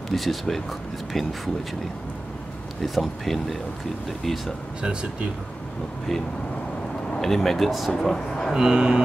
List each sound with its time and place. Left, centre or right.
0.1 s speech: centre
2.8 s speech: centre
7.2 s speech: centre
8.5 s speech: centre